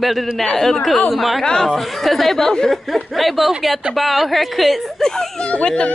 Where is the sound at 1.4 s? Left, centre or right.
Centre.